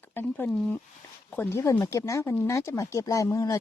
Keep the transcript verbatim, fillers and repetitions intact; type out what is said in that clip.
อันเพิ่นคนที่เพิ่นมาเก็บนะเพิ่นน่าจะมาเก็บลายมือแล้ว